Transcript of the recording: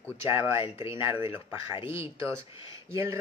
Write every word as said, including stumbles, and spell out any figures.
Escuchaba el trinar de los pajaritos y el